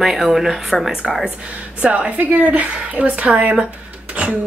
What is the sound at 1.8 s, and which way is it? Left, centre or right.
A woman's voice, right.